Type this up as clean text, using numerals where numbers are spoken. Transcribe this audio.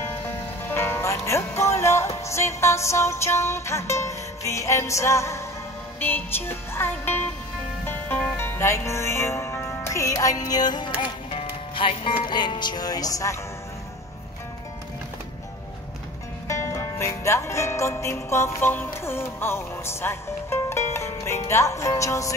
Mà nếu có lỡ duyên ta sao chẳng thành, vì em ra đi trước anh. Này người yêu, khi anh nhớ em, hãy ngước lên trời xanh. Mình đã ước con tim qua phong thư màu xanh, mình đã ước cho duyên.